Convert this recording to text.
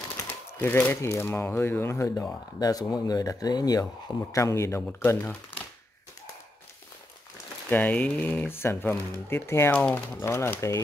Cái rễ thì màu hơi hướng nó hơi đỏ, đa số mọi người đặt rễ nhiều, có 100.000 đồng một cân thôi. Cái sản phẩm tiếp theo đó là cái.